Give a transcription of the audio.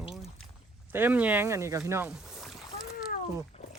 โอ้ย เต็มแยงอันนี้กับพี่น้อง โอ้